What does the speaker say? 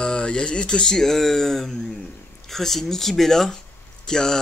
Il y a juste aussi, je crois que c'est Nikki Bella qui a.